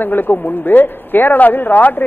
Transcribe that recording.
மாதங்களுக்கு முன்பு கேரளாவில் ராட்டிரி